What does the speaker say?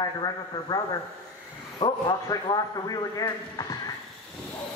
To run with her brother. Oh, looks like lost the wheel again.